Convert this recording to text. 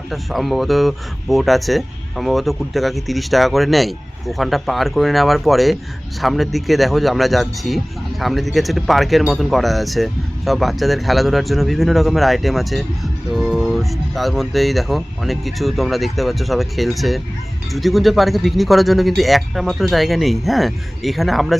একটা সম্ভবত বোট আছে, সম্ভবত 20 টাকা কি 30 টাকা করে নেয়। ওখানটা পার করে নেওয়ার পরে সামনের দিকে দেখো যে আমরা যাচ্ছি, সামনের দিকে হচ্ছে একটা পার্কের মতন করা আছে, সব বাচ্চাদের খেলাধুলার জন্য বিভিন্ন রকমের আইটেম আছে। তো তার মধ্যেই দেখো অনেক কিছু তোমরা দেখতে পাচ্ছ, সবাই খেলছে। জ্যোতিকুঞ্জ পার্কে পিকনিক করার জন্য কিন্তু একটা মাত্র জায়গা নেই, হ্যাঁ, এখানে আমরা।